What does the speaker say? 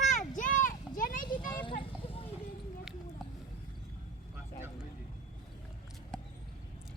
જે જે નહીં જીતે એ ફરીથી હું.